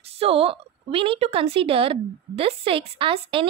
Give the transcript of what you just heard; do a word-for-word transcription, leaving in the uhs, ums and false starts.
So we need to consider this six as any